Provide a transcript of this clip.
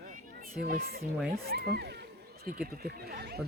Ціле сімейство. Скільки тут їх?